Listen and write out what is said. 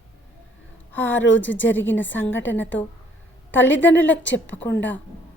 ఆ రోజు జరిగిన సంఘటనతో తల్లిదండ్రులకు చెప్పకుండా.